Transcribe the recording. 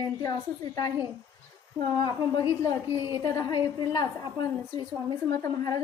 जयंती असंच येत आहे. आपण बघितलं की येत्या 10 एप्रिललाच आपण श्री स्वामी समर्थ महाराज.